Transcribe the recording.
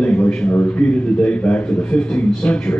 English and are reputed to date back to the 15th century.